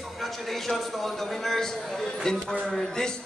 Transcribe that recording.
Congratulations to all the winners. Then for this